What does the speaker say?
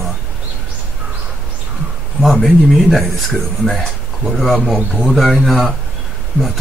まあ目に見えないですけどもね、これはもう膨大な、